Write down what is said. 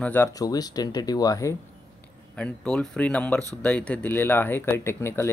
2024 tentative आहे आणि toll free नंबरसुद्धा इथे दिलेला आहे. काही टेक्निकल.